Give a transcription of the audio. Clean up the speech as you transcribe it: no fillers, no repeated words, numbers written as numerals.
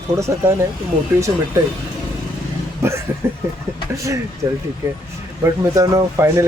थोडंसं काय नाही, मोटिवेशन भेटतंय. चल ठीक आहे. बट मित्रांनो, फायनल.